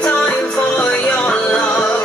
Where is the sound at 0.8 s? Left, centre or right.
Centre.